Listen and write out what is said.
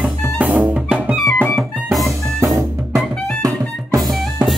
(no speech)